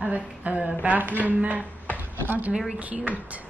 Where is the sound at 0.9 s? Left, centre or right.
Right.